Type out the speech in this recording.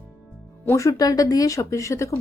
মসুর ডালটা দিয়ে সব কিছুর সাথে খুব